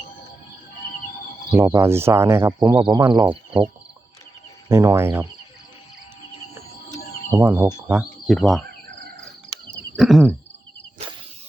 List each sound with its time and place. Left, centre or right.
1.5 s speech: centre
4.7 s speech: centre
7.3 s speech: centre
9.9 s a sound: centre